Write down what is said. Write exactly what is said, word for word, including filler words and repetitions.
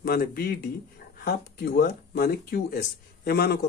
ମାନେ B D, half Q R ମାନେ Q S. ଏମାନଙ୍କର।